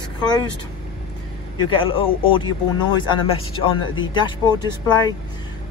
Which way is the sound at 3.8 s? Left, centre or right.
Left.